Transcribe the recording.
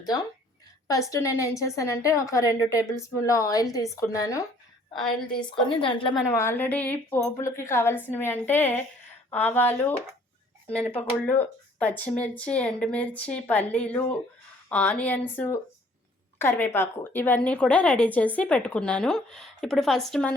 First నేను ఏం చేశానంటే ఒక 2 టేబుల్ స్పూన్ల ఆయిల్ తీసుకున్నాను. ఆయిల్ తీసుకొని దాంట్లో మనం ఆల్రెడీ పోపులకి కావాల్సినవి అంటే ఆవాలు, మినపగుళ్ళు, పచ్చిమిర్చి, ఎండుమిర్చి, పల్లీలు, ఆనియన్స్, కరివేపాకు ఇవన్నీ కూడా రెడీ చేసి పెట్టుకున్నాను. ఇప్పుడు ఫస్ట్ మనం